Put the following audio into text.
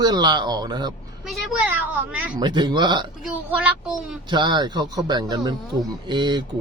พื่อนลาออกนะครับ ไม่ใช่เพื่อนเราออกนะ หมายถึงว่า อยู่คนละกลุ่ม ใช่เขาแบ่งกันเป็นกลุ่ม A กลุ่ม